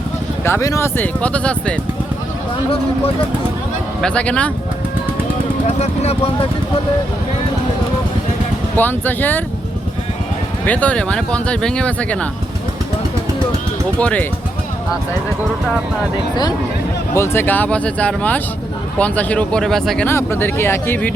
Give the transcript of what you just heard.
গাভিনও আছে। কত চাচ্ছেন? বেচা কেনা? 50-এর ভেতরে, মানে 50 ভেঙে বেচা কেনা উপরে। আচ্ছা, এই যে গরুটা আপনারা দেখছেন, বলছে গাব আছে 4 মাস, 50-এর উপরে বেচা কেনা। আপনাদেরকে একই ভিডিও।